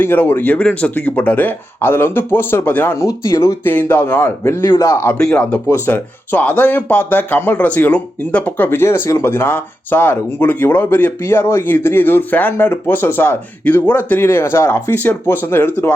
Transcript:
அப்படிங்கிற ஒரு எவிடன்ஸை தூக்கி போட்டார். அதில் வந்து போஸ்டர் பார்த்தீங்கன்னா 175வது நாள் வெள்ளி விழா அப்படிங்கிற அந்த போஸ்டர். ஸோ அதையும் பார்த்த கமல் ரசிகர்களும் இந்த பக்கம் விஜய் ரசிகர்களும் பார்த்தீங்கன்னா, சார் உங்களுக்கு இவ்வளோ பெரிய பிஆர்ஓ இங்கே தெரியுது, இது ஒரு ஃபேன் மேட் போஸ்டர் சார், இது கூட தெரியலையாங்க sir, official poster தான் எடுத்துட்டு.